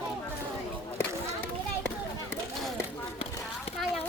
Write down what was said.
มายัง